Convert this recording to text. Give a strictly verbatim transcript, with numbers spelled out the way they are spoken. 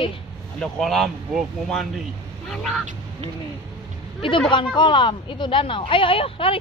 Ada kolam, gua mau mandi. Mana? Ini. Itu bukan kolam, itu danau. Ayo, ayo, lari.